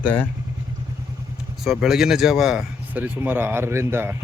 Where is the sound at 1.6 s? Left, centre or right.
Centre.